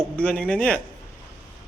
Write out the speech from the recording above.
6 เดือนเองนะเนี่ย